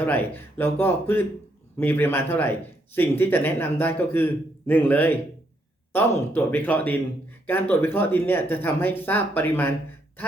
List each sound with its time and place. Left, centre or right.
0.0 s a man's voice: centre